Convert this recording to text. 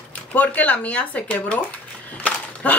Porque la mía se quebró.